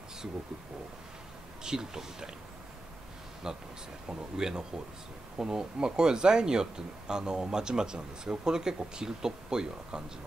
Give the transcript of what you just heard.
すごくこうキルトみたいになってますね。この上の方ですね。この、まあ、これ材によってまちまちなんですけど、これ結構キルトっぽいような感じの。